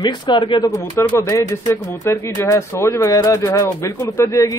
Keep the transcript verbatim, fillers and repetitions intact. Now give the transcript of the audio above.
Mix करके तो कबूतर को दें, जिससे कबूतर की जो है सोज वगैरह जो है वो बिल्कुल उतर जाएगी।